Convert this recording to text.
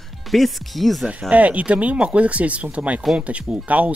Pesquisa, cara. É, e também uma coisa que vocês precisam tomar em conta, tipo, o carro.